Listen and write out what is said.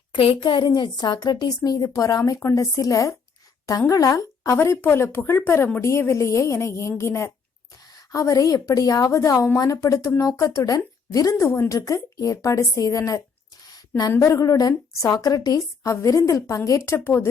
கிரேக்க அறிஞர் சாக்ரடீஸ் மீது பொறாமை கொண்ட சிலர் தங்களால் அவரைப் போல புகழ் பெற முடியவில்லையே என ஏங்கினர். அவரை எப்படியாவது அவமானப்படுத்தும் நோக்கத்துடன் விருந்து ஒன்றுக்கு ஏற்பாடு செய்தனர். நண்பர்களுடன் சாக்ரடீஸ் அவ்விருந்தில் பங்கேற்ற போது.